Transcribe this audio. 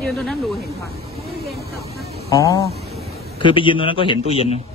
ยืนตรงนั้นดูเห็นค่ะ อ๋อ คือไปยืนตรงนั้นก็เห็นตู้เย็น